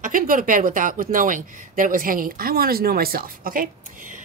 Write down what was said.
I couldn't go to bed with knowing that it was hanging. I wanted to know myself, okay?